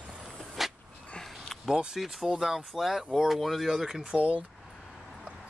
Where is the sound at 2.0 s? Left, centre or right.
Centre.